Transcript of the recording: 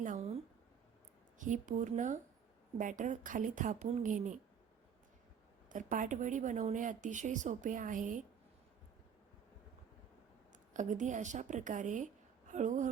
लावून ही पूर्ण बॅटर खाली थापून घेणे. तर पाटवडी बनवणे अतिशय सोपे आहे. अगदी अशा प्रकारे हळूहळू.